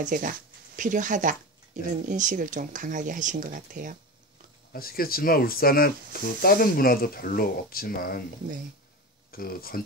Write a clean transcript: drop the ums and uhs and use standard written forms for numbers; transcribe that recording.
문화재가 필요하다 이런 인식을 좀 강하게 하신 것 같아요. 아시겠지만 울산에 그 다른 문화도 별로 없지만 네. 그